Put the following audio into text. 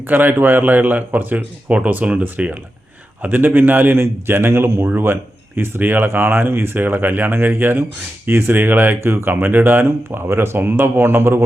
ഭയങ്കരമായിട്ട് വൈറലായുള്ള കുറച്ച് ഫോട്ടോസുകളുണ്ട് സ്ത്രീകളുടെ. അതിന്റെ പിന്നാലെയാണ് ജനങ്ങൾ മുഴുവൻ ഈ സ്ത്രീകളെ കാണാനും ഈ സ്ത്രീകളെ കല്യാണം കഴിക്കാനും ഈ സ്ത്രീകളേക്ക് കമന്റ് ഇടാനും അവരെ സ്വന്തം ഫോൺ നമ്പർ.